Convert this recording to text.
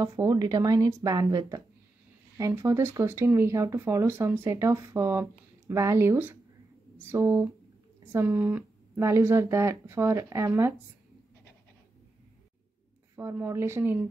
4, determine its bandwidth. And for this question we have to follow some set of values. So some values are there for mx, for modulation.